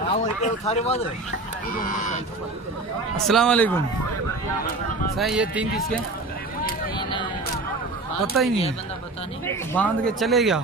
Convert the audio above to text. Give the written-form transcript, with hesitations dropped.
अस्सलाम वालेकुम। साईं ये तीन किसके? पता ही नहीं है, बांध के चले गया।